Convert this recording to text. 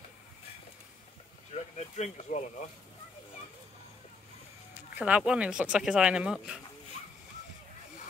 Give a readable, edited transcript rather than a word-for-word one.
Do you reckon they drink as well or not? Look at that one, it looks like he's eyeing him up.